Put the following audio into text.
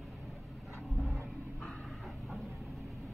(no speech)